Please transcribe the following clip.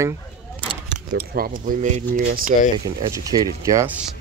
They're probably made in USA. Make an educated guess.